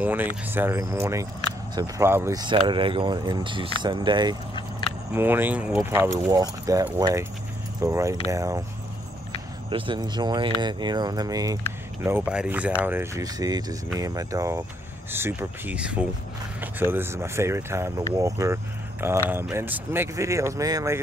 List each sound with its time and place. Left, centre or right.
0.0 s speech: centre
4.6 s vehicle: centre
5.1 s speech: centre
9.7 s speech: centre